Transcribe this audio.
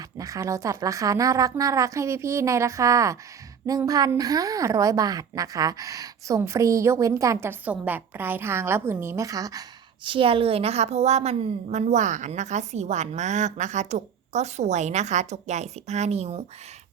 นะคะ เราจัดราคาน่ารักน่ารักให้พี่ๆในราคา 1,500 บาทนะคะ ส่งฟรียกเว้นการจัดส่งแบบปลายทางแล้วผืนนี้ไหมคะ เชียร์เลยนะคะ เพราะว่ามันหวานนะคะ สีหวานมากนะคะ จุกก็สวยนะคะ จุกใหญ่ 15 นิ้ว